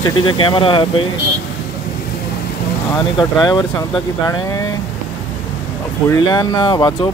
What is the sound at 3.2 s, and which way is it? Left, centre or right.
Speech, centre.